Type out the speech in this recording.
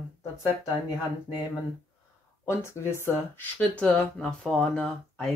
Das Zepter in die Hand nehmen und gewisse Schritte nach vorne.